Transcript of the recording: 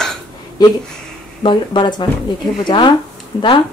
얘기 말하지 말고 얘기해보자. 한다.